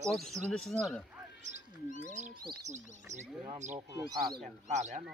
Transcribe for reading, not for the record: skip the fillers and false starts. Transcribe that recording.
O şunu neçe sany?